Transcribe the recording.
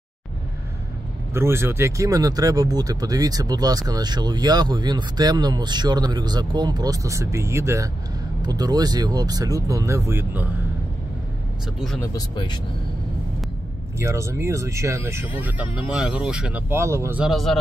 Друзі, от якими не треба бути, подивіться, будь ласка, на чолов'ягу, він в темному з чорним рюкзаком просто собі їде по дорозі, його абсолютно не видно. Це дуже небезпечно. Я розумію, звичайно, що може там немає грошей на паливо. Зараз.